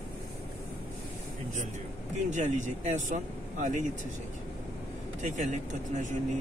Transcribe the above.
Güncelliyor. Güncelleyecek. En son hale getirecek. Tekerlek patinaj önleyici.